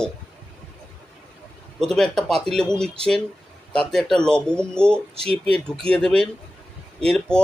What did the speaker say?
প্রথমে একটা পাতিলেবু নিচ্ছেন, তাতে একটা লবঙ্গ চেপে ঢুকিয়ে দেবেন। এরপর।